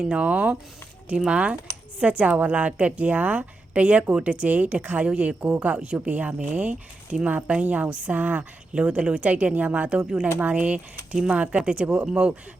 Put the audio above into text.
နော်ဒီမှာစัจ java လာကက်ပြားတရက်ကိုတစ်ကြိမ်တစ်ခါရွတ်ရေကိုးကောက်ရွတ်ပေးရမယ်။ဒီမှာပန်းရောင်စားလိုတလို့ကြိုက်တဲ့နေရာမှာအသုံးပြုနိုင်ပါတယ်။ဒီမှာကတ်တကြဘိုးအမုတ်။